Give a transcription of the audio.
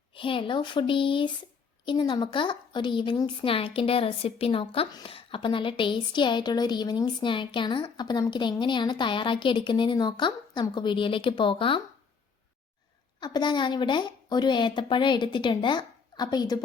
Hello foodies, ഇന്ന് നമുക്ക് ഒരു ഈവനിങ് സ്നാക്കിന്റെ റെസിപ്പി നോക്കാം. അപ്പോൾ നല്ല ടേസ്റ്റി ആയിട്ടുള്ള ഒരു ഈവനിങ് സ്നാക്കാണ്. അപ്പോൾ നമുക്കിത് എങ്ങനെയാണ് തയ്യാറാക്കി എടുക്കുന്നതെന്ന് നോക്കാം. നമുക്ക് വീഡിയോയിലേക്ക് പോകാം. അപ്പോൾ ഇതാ ഞാനിവിടെ ഒരു ഏത്തപ്പഴം എടുത്തിട്ടുണ്ട്. അപ്പോൾ.